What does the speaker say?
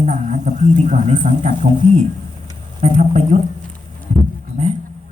ทหารกับพี่ดีกว่าในสังกัดของพี่ แม่ทัพประยุทธ์ เอาไหม?